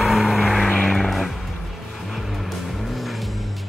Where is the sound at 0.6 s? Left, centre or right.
Left.